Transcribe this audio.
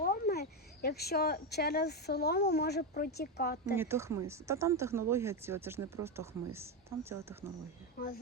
Соломи, якщо через солому може протікати. Ні, то хмиз. Та там технологія ціла, це ж не просто хмиз. Там ціла технологія.